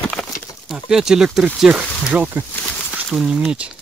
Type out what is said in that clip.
Опять электротех. Жалко, что не медь.